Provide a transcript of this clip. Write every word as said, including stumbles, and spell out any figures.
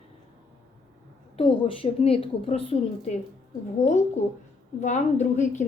Того, щоб нитку просунути в голку, вам другий кінець.